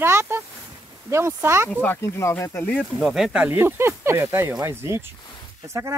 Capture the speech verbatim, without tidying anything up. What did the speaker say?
Prata, deu um saco. Um saquinho de noventa litros. noventa litros. Aí, tá aí, ó, mais vinte. É sacanagem.